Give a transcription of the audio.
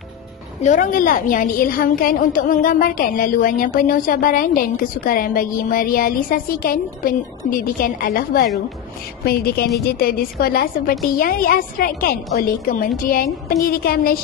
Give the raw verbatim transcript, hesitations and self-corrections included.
Lorong gelap yang diilhamkan untuk menggambarkan laluan yang penuh cabaran dan kesukaran bagi merealisasikan pendidikan alaf baru. Pendidikan digital di sekolah seperti yang dihasratkan oleh Kementerian Pendidikan Malaysia.